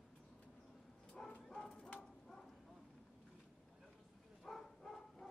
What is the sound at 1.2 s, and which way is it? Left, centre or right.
Bow-wow, centre.